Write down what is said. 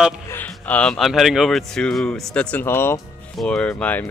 Up. I'm heading over to Stetson Hall for my